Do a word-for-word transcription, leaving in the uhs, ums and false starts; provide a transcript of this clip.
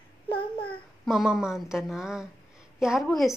ಮಮ್ಮಮ್ಮ ಅಂತನಾ? ಯಾರಿಗೂ ಹೆಸರು.